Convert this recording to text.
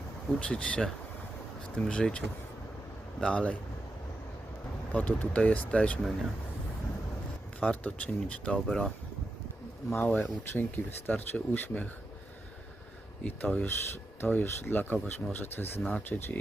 Uczyć się w tym życiu dalej. Po to tutaj jesteśmy, nie? Warto czynić dobro. Małe uczynki, wystarczy uśmiech i to już dla kogoś może coś znaczyć.